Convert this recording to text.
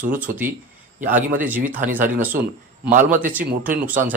सुरूच होती. या आगीमध्ये जीवितहानी झाली नसून मालमत्तेचे मोठे नुकसान झाले.